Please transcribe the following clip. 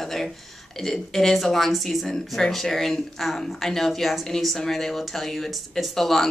It is a long season for sure, and I know if you ask any swimmer, they will tell you it's the longest.